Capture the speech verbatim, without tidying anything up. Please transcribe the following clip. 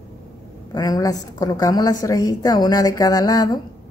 Ponemos las, colocamos las orejitas, una de cada lado.